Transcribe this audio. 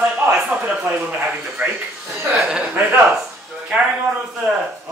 Like, oh, it's not going to play when we're having the break. But it does. Carrying on with the...